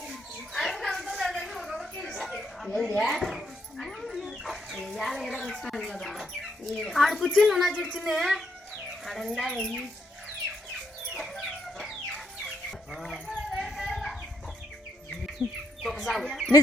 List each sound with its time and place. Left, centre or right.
0.1 s a sound: centre
3.0 s dog: centre
4.3 s speech: centre
11.1 s chicken: centre
13.3 s dog: centre
13.7 s chicken: centre
15.1 s bird: centre